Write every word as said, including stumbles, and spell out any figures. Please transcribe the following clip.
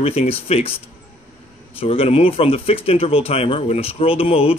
Everything is fixed. So we're gonna move from the fixed interval timer. We're gonna scroll the mode.